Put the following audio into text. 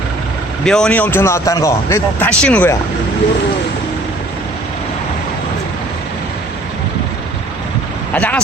면이 엄청 나왔다는 거. 다 씻는 거야. 아, 나가.